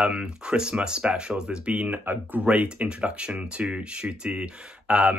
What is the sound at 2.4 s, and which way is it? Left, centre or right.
Speech, right.